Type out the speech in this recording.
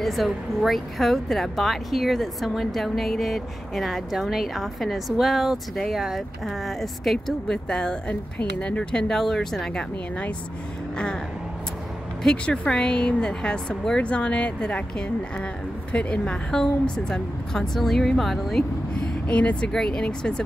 Is a great coat that I bought here that someone donated, and I donate often as well. Today I escaped with paying under $10, and I got me a nice picture frame that has some words on it that I can put in my home since I'm constantly remodeling. And it's a great inexpensive